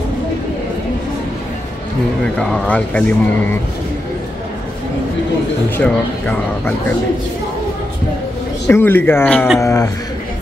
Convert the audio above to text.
Nagkakakalkal yung siya, kakakalkal eh. Huli ka!